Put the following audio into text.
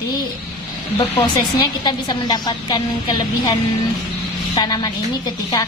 Jadi berprosesnya kita bisa mendapatkan kelebihan tanaman ini ketika.